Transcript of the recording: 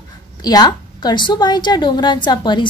या कळसुबाईच्या डोंगरांचा परिसर.